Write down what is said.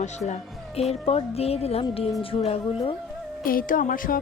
মশলা। এরপর দিয়ে দিলাম ডিম ঝুড়াগুলো। এই তো আমার সব।